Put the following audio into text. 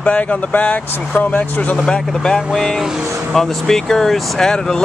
Bag on the back, some chrome extras on the back of the batwing, on the speakers, added a